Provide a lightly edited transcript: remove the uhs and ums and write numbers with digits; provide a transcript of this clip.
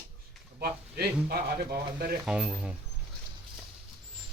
ಬಾ ಏ ಬಾ, ಅರೆ ಬಾ ಅಂದರೆ. ಹ್ಞೂ ಹ್ಞೂ.